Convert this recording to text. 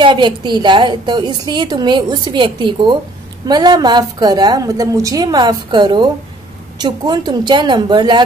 त्या व्यक्तीला, तो इसलिए तुम्हें उस व्यक्ति को, मला माफ करा, मतलब मुझे माफ करो, चुकून तुमचा नंबर.